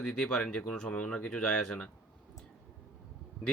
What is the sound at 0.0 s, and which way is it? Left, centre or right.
Speech, centre.